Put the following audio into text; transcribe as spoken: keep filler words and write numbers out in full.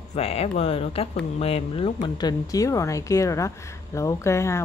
Vẽ vời rồi các phần mềm lúc mình trình chiếu rồi này kia rồi đó là ok ha.